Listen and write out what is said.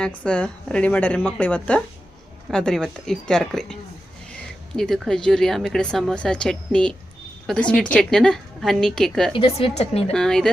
Snacks ready ಮಾಡ್ಯಾರ ಮಕ್ಳು ಇವತ್ತು. ಅದ್ರಿ ಇವತ್ತು ಇಫ್ತಾರ್ಕ್ ರೀ. ಇದು ಖಜೂರಿ, ಆಮೇಲೆ ಕಡೆ ಸಮೋಸ, ಚಟ್ನಿ, ಅದು ಸ್ವೀಟ್ ಚಟ್ನಿನ, ಹನಿ ಕೇಕ್. ಇದು ಸ್ವೀಟ್ ಚಟ್ನಿ ಇದು. ಇದು.